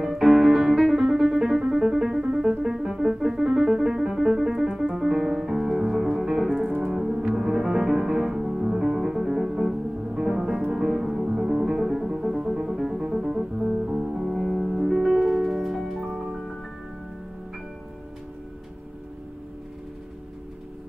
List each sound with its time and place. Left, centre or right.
0.1 s music: centre
16.1 s music: centre